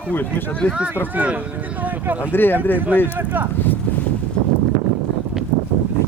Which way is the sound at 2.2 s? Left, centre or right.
Left.